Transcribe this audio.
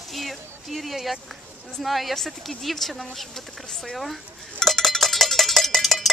І пір'я, як не знаю, я все-таки дівчина, мушу бути красива.